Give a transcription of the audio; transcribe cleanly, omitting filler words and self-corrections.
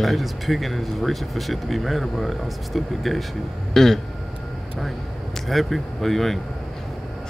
I just picking and just reaching for shit to be mad about on some stupid gay shit. I ain't happy or you ain't.